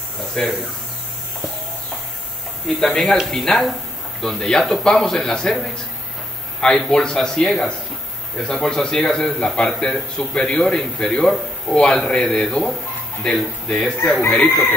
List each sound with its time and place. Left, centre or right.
0.3 s speech: centre
2.8 s a man's voice: centre
14.2 s speech: centre